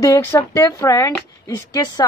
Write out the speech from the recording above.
देख सकते हैं फ्रेंड्स, इसके